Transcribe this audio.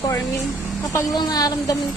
For me, kapag lang nararamdaman.